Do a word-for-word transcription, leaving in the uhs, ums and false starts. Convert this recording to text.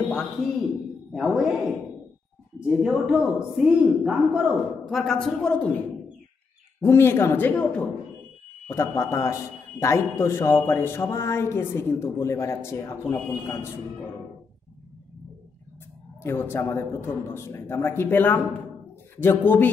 পাখি, অ্যাওয়েক, জেগে ওঠো, সিং, গান করো, তোমার কাজ শুরু করো, তুমি ঘুমিয়ে কেন, জেগে ওঠো। অর্থাৎ বাতাস দায়িত্ব সহকারে সবাইকে সে কিন্তু বলে বেড়াচ্ছে, আপন আপন কাজ শুরু করো। এ হচ্ছে আমাদের প্রথম দশ লাইন। আমরা কি পেলাম? যে কবি।